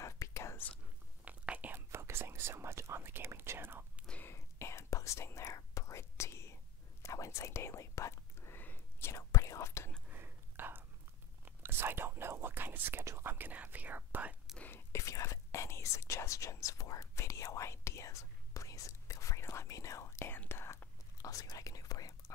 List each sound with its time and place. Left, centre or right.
0.0 s whispering: left
1.2 s whispering: centre
1.9 s whispering: right
4.2 s whispering: left
9.1 s whispering: left
10.0 s whispering: right
13.0 s speech: right
14.9 s whispering: left
21.2 s speech: left